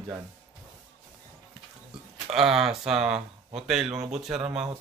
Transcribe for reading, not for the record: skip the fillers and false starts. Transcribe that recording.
Dyan. Sa hotel, mga butcher ng mga hotel.